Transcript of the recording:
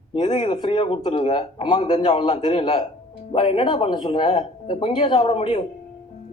நீ எதுக்கு இதை ஃப்ரீயாக கொடுத்துருக்க? அம்மாவுக்கு தெரிஞ்ச அவ்வளோதான் தெரியும்ல. வேற என்னடா பண்ண சொல்ற? இதை பொங்கியா சாப்பிட முடியும்?